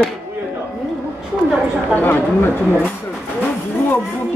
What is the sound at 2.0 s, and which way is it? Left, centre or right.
Speech, left.